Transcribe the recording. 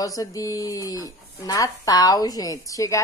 De Natal, gente. Chegaram.